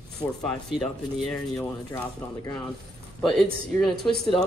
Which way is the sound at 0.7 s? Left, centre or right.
Centre.